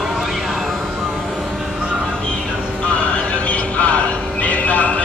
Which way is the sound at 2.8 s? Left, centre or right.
Left.